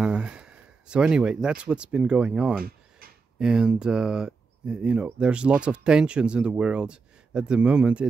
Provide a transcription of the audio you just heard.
So anyway, that's what's been going on. And, you know, there's lots of tensions in the world at the moment.